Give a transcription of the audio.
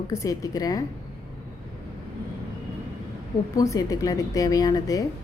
சேர்த்துக்கிறேன். உப்பும் சேர்த்துக்கலாம் அதுக்கு தேவையானது.